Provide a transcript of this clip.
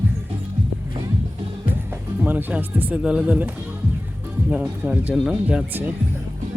মানুষ আসতেছে দলে দলে দাওয়াত খাওয়ার জন্য যাচ্ছে।